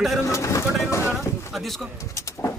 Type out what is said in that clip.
Tyre ఉంది, ఇంకో tyre ఉంది ఆడ. అది తీసుకో.